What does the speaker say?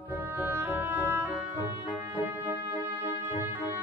(no speech)